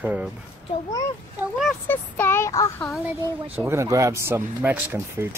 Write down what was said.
Curb. The worst to stay a holiday. So we're gonna grab some Mexican food.